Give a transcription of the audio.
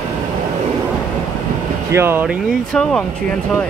901车往区间车。